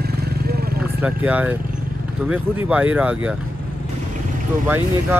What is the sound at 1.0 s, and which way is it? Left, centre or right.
Speech, centre.